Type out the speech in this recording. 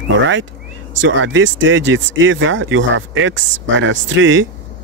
Alright, so at this stage it's either you have x minus 3.